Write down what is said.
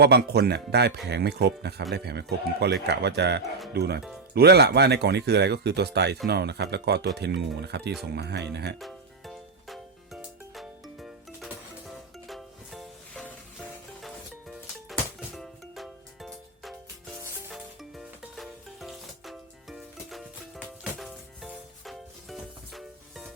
ว่าบางคนน่ะได้แผงไม่ครบนะครับได้แผงไม่ครบผมก็เลยกะว่าจะดูหน่อย รู้แล้วล่ะว่าในกล่องนี้คืออะไรก็คือตัว Star Eternal นะครับแล้วก็ตัวเทนงูนะครับที่ส่งมาให้นะฮะ